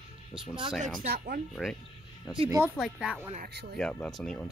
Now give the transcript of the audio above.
This one's Sam's. Likes that one. Right? That's neat. We both like that one, actually. Yeah, that's a neat one.